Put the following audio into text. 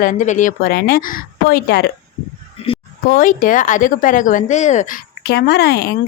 வெளியே போகிறேன்னு போயிட்டார். போயிட்டு அதுக்கு பிறகு வந்து கேமரா எங்கே.